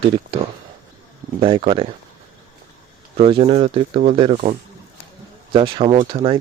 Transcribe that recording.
অতিরিক্ত ব্যয় করে। প্রয়োজনের অতিরিক্ত বলতে এরকম, যার সামর্থ্য নাই।